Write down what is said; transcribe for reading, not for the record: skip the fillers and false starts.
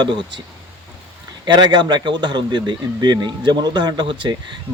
হচ্ছে। এর আগে আমরা একটা উদাহরণ দিয়ে নেই। যেমন উদাহরণটা হচ্ছে,